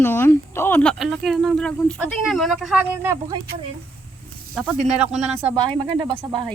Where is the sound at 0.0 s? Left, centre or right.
Centre.